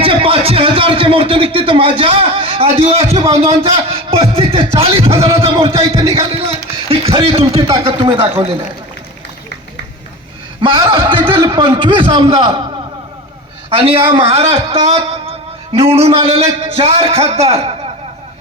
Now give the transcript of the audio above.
500 हजारचे मोर्चे निघते, तर माझ्या आदिवासी बांधवांचा 35 ते 40 हजाराचा मोर्चा इथे निघालेला आहे. ही खरी तुमची ताकद तुम्ही दाखवलेली आहे. महाराष्ट्रातील 25 आमदार आणि या महाराष्ट्रात निवडून आलेले चार खासदार.